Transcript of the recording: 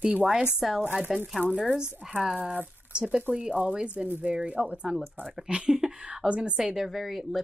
The YSL Advent calendars have typically always been very, oh, it's not a lip product, okay. I was gonna say they're very lip